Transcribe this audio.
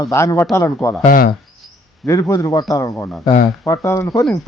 దాన్ని కొట్టాలనుకోవాలా, వెళ్ళిపోతుని కొట్టాలనుకున్నాను. కొట్టాలనుకో నేను.